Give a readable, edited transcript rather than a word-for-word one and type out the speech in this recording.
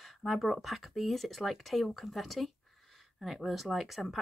And I brought a pack of these. It's like table confetti, and it was like £7.